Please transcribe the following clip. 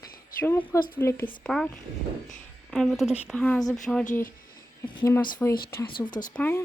Żeby mógł po prostu lepiej spać. Albo to też parę razy przychodzi, jak nie ma swoich czasów do spania.